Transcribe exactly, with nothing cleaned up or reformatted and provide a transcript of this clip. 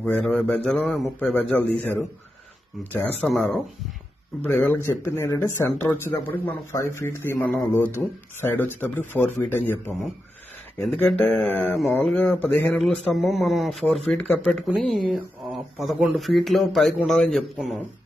ఇరవై బెజ్జాలు ముప్పై బెజ్జాలు తీశారు, చేస్తున్నారు. ఇప్పుడు వీళ్ళకి చెప్పింది ఏంటంటే సెంటర్ వచ్చేటప్పటికి మనం ఫైవ్ ఫీట్ తీయమన్నాం లోతు, సైడ్ వచ్చేటప్పటికి ఫోర్ ఫీట్ అని చెప్పాము. ఎందుకంటే మామూలుగా పదిహేను అడుగుల స్తంభం మనం ఫోర్ ఫీట్ కప్పెట్టుకుని పదకొండు ఫీట్లు పైకి ఉండాలని చెప్పుకున్నాం.